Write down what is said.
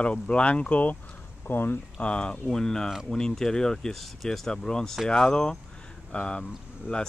Blanco con un interior que está bronceado. Las